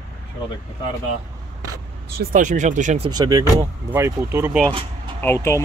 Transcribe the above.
Środek petarda. 380 tysięcy przebiegu, 2,5 turbo, automat.